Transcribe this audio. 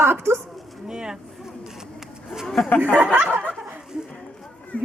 Кактус? Ні.